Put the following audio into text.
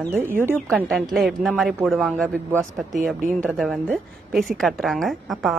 வந்து யூடியூப் கண்டென்ட்ல எந்த மாதிரி போடுவாங்க பிக் பாஸ் பற்றி அப்படின்றத வந்து பேசி காட்டுறாங்க. அப்போ.